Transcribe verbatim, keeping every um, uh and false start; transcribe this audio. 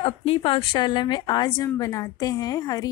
अपनी पाकशाला में आज हम बनाते हैं हरी।